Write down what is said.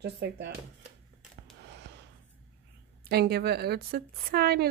Just like that. And give it, it's a tiny